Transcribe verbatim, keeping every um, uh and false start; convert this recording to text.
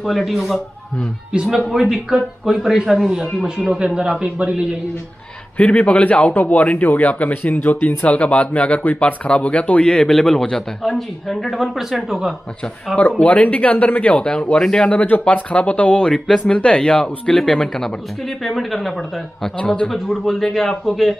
Quality होगा। इसमें कोई दिक्कत कोई परेशानी नहीं आती मशीनों के अंदर, आप एक बार ही ले जाइएगा। फिर भी पकड़ लीजिए out of warranty हो गया आपका मशीन, जो तीन साल का बाद में अगर कोई पार्ट्स खराब हो गया तो ये अवेलेबल हो जाता है। हाँ जी, hundred one percent होगा। अच्छा, और वारंटी के अंदर में क्या होता है? वारंटी के अंदर में जो पार्ट्स खराब होता है वो रिप्लेस मिलता है या उसके लिए पेमेंट करना पड़ता है? उसके लिए पेमेंट करना पड़ता है। हम अच्छा, अच्छा। देखो झूठ बोल देंगे आपको कि।